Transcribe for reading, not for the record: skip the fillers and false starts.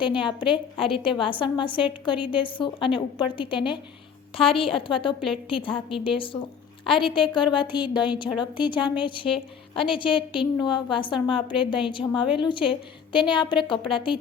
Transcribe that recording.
તેને આપણે આ રીતે વાસણમાં સેટ કરી દઈશું અને ઉપરથી તેને થાળી અથવા તો પ્લેટથી ઢાંકી દઈશું. આ રીતે કરવાથી દહીં ઝડપથી જામે છે અને જે ટીનનું વાસણમાં આપણે દહીં જમાવેલું છે તેને આપણે કપડાથી.